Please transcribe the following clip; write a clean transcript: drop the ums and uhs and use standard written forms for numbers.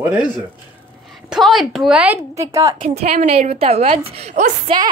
What is it? Probably bread that got contaminated with that red or sand.